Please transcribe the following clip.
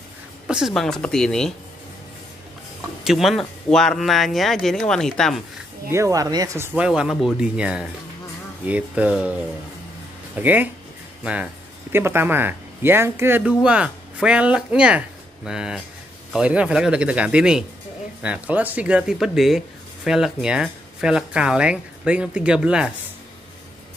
Persis banget seperti ini. Cuman warnanya aja, ini kan warna hitam. Dia warnanya sesuai warna bodinya. Gitu. Oke? Nah, itu yang pertama. Yang kedua, velgnya. Nah, kalau ini kan velgnya udah kita ganti nih. Nah, kalau Sigra tipe D, velgnya velg kaleng ring 13.